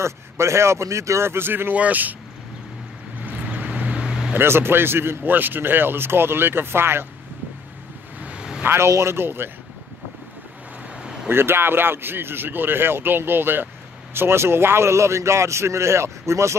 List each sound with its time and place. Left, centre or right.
0.0 s a man's voice: right
3.2 s vehicle: right
4.3 s speech: right
8.2 s vehicle: centre
8.6 s a man's voice: right
11.2 s a man's voice: right